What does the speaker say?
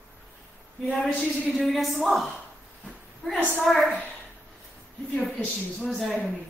If you have issues, you can do it against the wall. We're going to start, if you have issues, what does that even mean?